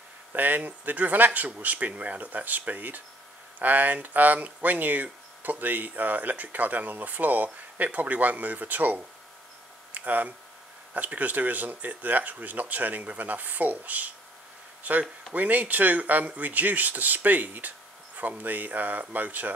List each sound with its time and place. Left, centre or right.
0.3 s speech: right